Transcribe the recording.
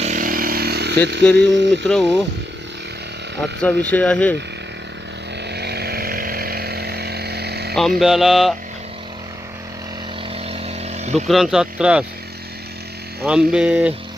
शेतकरी मित्र हो, आजचा विषय आहे आंब्याला डुकरांचा त्रास. आंबे.